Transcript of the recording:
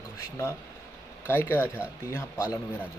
घोषणा काय काय था ती यहाँ पालन वेना।